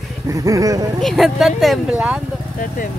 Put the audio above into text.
Está temblando. Está temblando.